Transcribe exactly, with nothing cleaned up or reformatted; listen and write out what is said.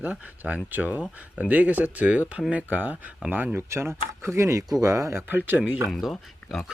자, 안쪽 네 개 세트 판매가 만 육천 원. 크기는 입구가 약 팔 점 이 정도. 어,